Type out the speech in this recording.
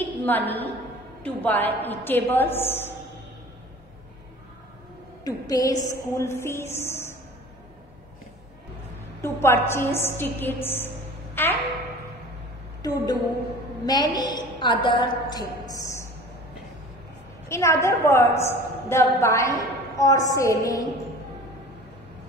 Money to buy eatables, to pay school fees, to purchase tickets and to do many other things. In other words, the buying or selling.